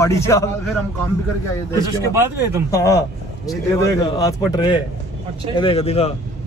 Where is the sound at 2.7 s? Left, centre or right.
Centre.